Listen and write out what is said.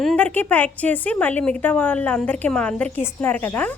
అందరికీ ప్యాక్ చేసి మళ్ళీ మిగతా వాళ్ళందరికీ మా అందరికీ ఇస్తున్నారు కదా.